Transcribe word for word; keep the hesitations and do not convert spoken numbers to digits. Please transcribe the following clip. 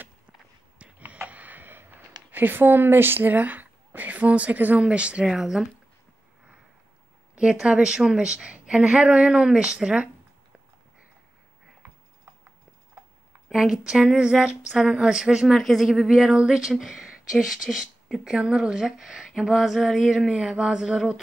FIFA on beş lira. FIFA on sekiz on beş liraya aldım. G T A beş on beş. Yani her oyun on beş lira. Yani gideceğiniz yer zaten alışveriş merkezi gibi bir yer olduğu için çeşit çeşit dükkanlar olacak. Yani bazıları yirmiye, bazıları otuz.